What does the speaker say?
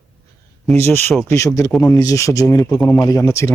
নিজস্ব কৃষকদের কোনো নিজস্ব জমির উপর কোনো মালিকানা ছিল।